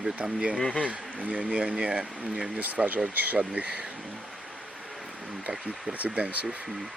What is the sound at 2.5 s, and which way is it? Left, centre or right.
Speech, right.